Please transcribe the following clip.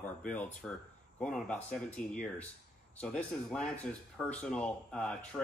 Our builds for going on about 17 years. So this is Lance's personal